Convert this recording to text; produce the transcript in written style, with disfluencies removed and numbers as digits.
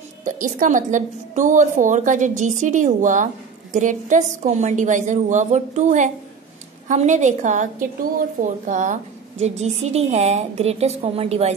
तो इसका मतलब 2 और 4 का जो GCD हुआ, greatest common divisor हुआ, वो 2 है। हमने देखा कि 2 और 4 का जो GCD है, greatest common divisor.